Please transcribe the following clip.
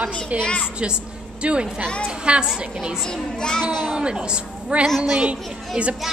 Is just doing fantastic, and he's calm and he's friendly. He's a